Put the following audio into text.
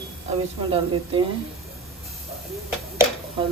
अब इसमें डाल देते हैं।